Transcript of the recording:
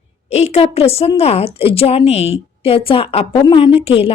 एका प्रसंगात ज्याने त्याचा अपमान केला.